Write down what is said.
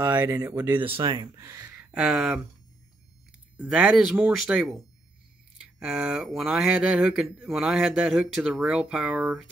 And it would do the same. That is more stable. When I had that hook, to the RailPower